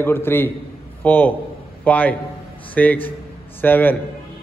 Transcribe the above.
Good. 3 4 5 6 7.